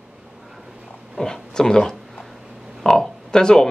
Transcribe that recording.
哇，这么多，好，但是我们。